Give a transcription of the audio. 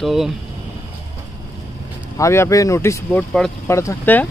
तो आप यहाँ पे नोटिस बोर्ड पढ़ सकते हैं।